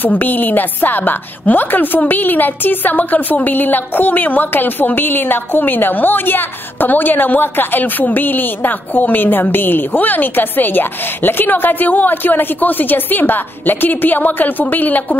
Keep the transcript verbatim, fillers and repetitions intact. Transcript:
Mbili na saba, mwaka elfu mbili na tisa, mwaka elfu mbili na kumi, mwaka elfu mbili na kumi na moja pamoja na mwaka elfu mbili na kumi na mbili. Huyo ni Kaseja. Lakini wakati huo akiwa na kikosi cha Simba, lakini pia mwaka elfu mbili na kumi.